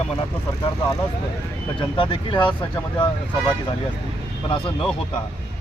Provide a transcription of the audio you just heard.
मनातलं सरकार जर आलं असतं तर जनता देखील ह्या त्याच्यामध्ये सहभागी झाली असती, पण असं न होता.